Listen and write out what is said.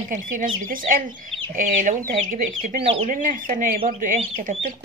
كان في ناس بتسأل لو انت هتجيبي اكتبي لنا وقولي لنا، فأنا برضو إيه كتبت لكم.